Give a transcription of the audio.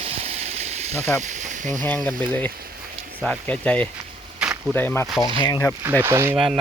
นะครับแห้งๆกันไปเลย สาดแก่ใจ ผู้ใดมาของแห้งครับ ได้ปริมาณ